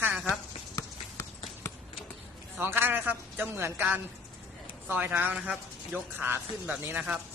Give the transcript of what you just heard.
ข้างครับ สองข้างนะครับ จะเหมือนกัน ซอยเท้านะครับ ยกขาขึ้นแบบนี้นะครับ